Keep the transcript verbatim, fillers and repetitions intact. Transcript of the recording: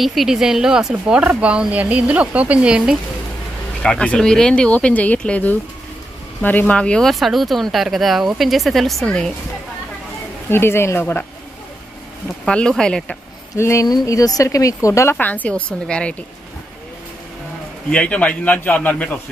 Leafy design లో అసలు border బాగుంది అండి. ఇందులో ఒకటి ఓపెన్ చేయండి. అసలు స్టార్ట్ చేశారు. మీరేంది ఓపెన్ చేయట్లేదు? మరి మా వ్యూవర్స్ అడుగుతూ ఉంటారు కదా, ఓపెన్ చేస్తే తెలుస్తుంది. ఈ డిజైన్లో కూడా పల్లు హైలైట్. నేను ఇది వచ్చేసరికి మీకు డోలా ఫ్యాన్సీ వస్తుంది వెరైటీ. ఈ ఐటమ్ ఐదున్నర నుంచి ఆరున్నర మీటర్.